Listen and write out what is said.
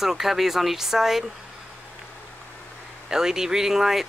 Little cubbies on each side. LED reading light.